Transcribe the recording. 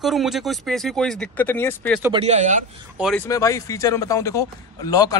करूं, मुझे कोई स्पेस की कोई दिक्कत नहीं है, स्पेस तो बढ़िया है यार। और इसमें भाई फीचर में बताऊं, देखो लॉक।